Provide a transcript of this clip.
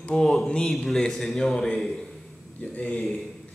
Disponible, señores.